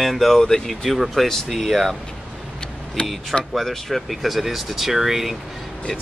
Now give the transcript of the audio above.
Though that you do replace the trunk weatherstrip because it is deteriorating.